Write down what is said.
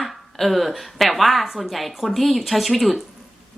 เออแต่ว่าส่วนใหญ่คนที่ใช้ชีวิตอยู่